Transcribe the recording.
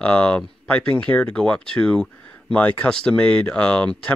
piping here to go up to my custom-made